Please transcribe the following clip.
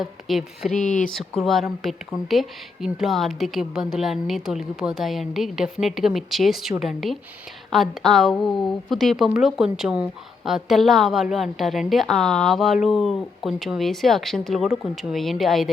Every శుక్రవారం పెట్టుకుంటే ఇంట్లో ఆర్థిక ఇబ్బందులు అన్నీ తొలగిపోతాయండి. డెఫినెట్గా మీరు చేసి చూడండి. ఆ ఉప్పు దీపంలో కొంచెం తెల్ల ఆవాలు అంటారండి, ఆ ఆవాలు కొంచెం వేసి అక్షింతలు కూడా కొంచెం వేయండి. 5.